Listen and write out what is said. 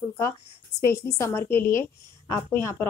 फुल्का specially summer के लिए आपको यहाँ पर।